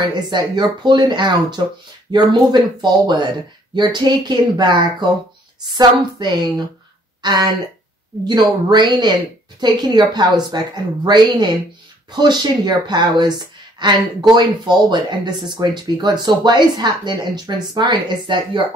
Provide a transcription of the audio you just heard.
Is that you're pulling out, you're moving forward, you're taking back something and, you know, reigning, taking your powers back and reigning, pushing your powers and going forward, and this is going to be good. So what is happening and transpiring is that you're